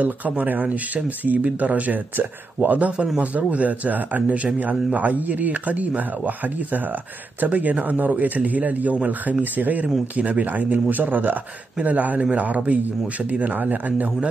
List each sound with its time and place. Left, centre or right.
0.0 s speech: right